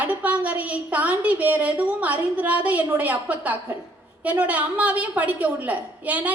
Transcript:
அடுப்பாங்கரையை தாண்டி வேற எதுவும் அறிந்திராத என்னுடைய அப்பத்தாக்கள். என்னுடைய அம்மாவையும் படிக்க விடல. ஏன்னா